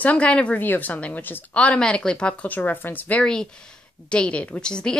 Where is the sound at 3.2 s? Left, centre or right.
Centre.